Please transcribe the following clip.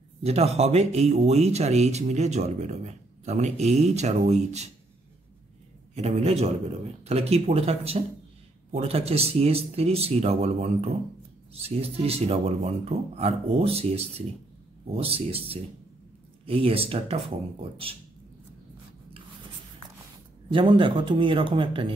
যেটা হবে, এই ওএইচ আর এইচ মিলে জল বেরোবে, তার মানে এইচ আর ওএইচ এটা মিলে জল বেরোবে। তাহলে কি পড়ে থাকছে? পড়ে থাকছে CH3 C double bond O, CH3 C double bond O আর O CH3, O CH3, এই এস্টারটা ফর্ম করছে। যেমন দেখো, তুমি এরকম একটা।